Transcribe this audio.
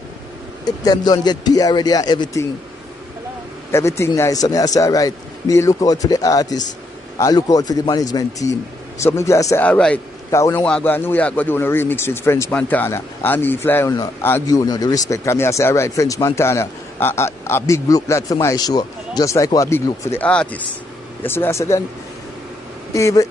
If them don't get pay already and everything, everything nice. So me I say, all right, me look out for the artist and look out for the management team. So me just say, all right, because we don't want to go to New York, go do no remix with French Montana, and me fly on and give you the respect. Because me I say, all right, French Montana, a big look that for my show, just like a big look for the artist. You see me I say, then, even